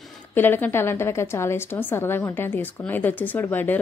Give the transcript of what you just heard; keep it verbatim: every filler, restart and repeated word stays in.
పిల్లలకంటే అలాంటివి చాలా ఇష్టం, సరదాగా ఉంటాయని తీసుకున్నాం. ఇది వచ్చేసి వాడు బర్త్డే.